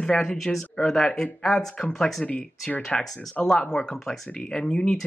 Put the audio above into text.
Disadvantages are that it adds complexity to your taxes, a lot more complexity, and you need to